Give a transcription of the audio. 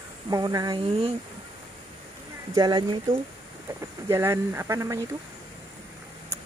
Mau naik jalannya itu jalan apa namanya itu?